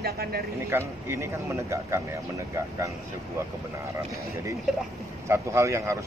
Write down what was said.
Ini kan menegakkan ya, menegakkan sebuah kebenaran ya. Jadi satu hal yang harus